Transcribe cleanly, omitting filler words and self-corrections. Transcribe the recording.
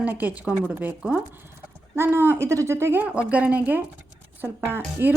ಸಣ್ಣಕ್ಕೆ ಹೆಚ್ಕೊಂಡ್ಬಿಡ್ಬೇಕು. ನಾನು ಇದ್ರ ಜೊತೆಗೆ ಒಗ್ಗರಣೆಗೆ ಸ್ವಲ್ಪ.